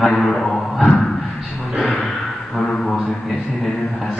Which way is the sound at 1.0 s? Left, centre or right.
Left.